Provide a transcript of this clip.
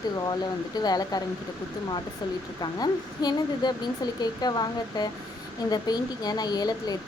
வாலை வந்துட்டு வேலைக்காரங்க கிட்ட கொடுத்து மாட்ட சொல்லிட்டு இருக்காங்க. என்னது இது அப்படின்னு சொல்லி கேட்க, வாங்கத்த இந்த பெயிண்டிங்கை நான் ஏலத்தில்.